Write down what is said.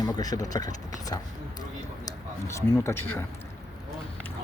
Nie mogę się doczekać póki co. Więc minuta ciszy.